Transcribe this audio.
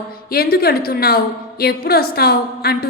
ఎందుకు వెళుతున్నావు, ఎప్పుడు వస్తావు అంటూ.